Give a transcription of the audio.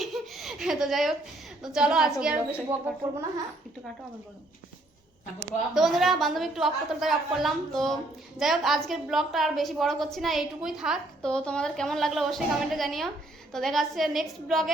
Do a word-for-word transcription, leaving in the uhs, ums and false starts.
তো যাই হোক, তো চলো আজকে আর বেশি বক বক করবো না। হ্যাঁ, একটু কাটো, আবার করো। তো বন্ধুরা, বান্ধবী একটু অফ করতে তাই অফ করলাম। তো যাই হোক, আজকের ব্লগটা আর বেশি বড় করছি না, এইটুকুই থাক। তো তোমাদের কেমন লাগলো অবশ্যই কমেন্টে জানিও। তো দেখা যাচ্ছে নেক্সট ব্লগে।